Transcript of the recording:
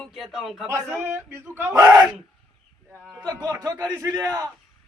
કેતો હું ખબર છે? પછી બીજું કહું. તો ગોઠો કરીશું લ્યા.